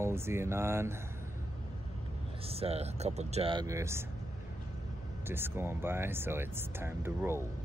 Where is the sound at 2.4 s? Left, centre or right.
Centre.